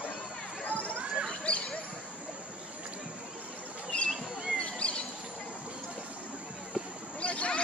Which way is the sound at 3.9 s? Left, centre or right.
Left.